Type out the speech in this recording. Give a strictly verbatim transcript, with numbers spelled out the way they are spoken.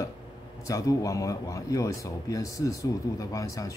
角度我们往右手边四十五度的方向。